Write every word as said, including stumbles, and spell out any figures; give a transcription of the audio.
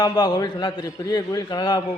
கோவில் சொன்னால் தெரியும். பெரிய கோவில் கனகாம்ப.